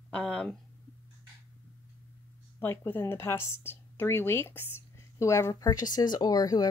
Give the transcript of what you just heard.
Like within the past 3 weeks, whoever purchases or